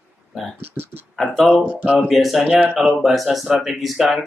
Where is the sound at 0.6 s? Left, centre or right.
Right.